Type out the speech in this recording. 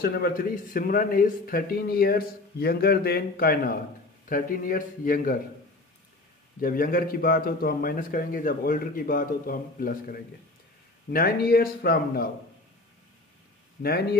Question number 3, Simran is 13 years younger than Kainat. 13 years younger, जब younger की बात हो तो हम माइनस करेंगे, जब ओल्डर की बात हो तो हम प्लस करेंगे। 9 years from now, 9।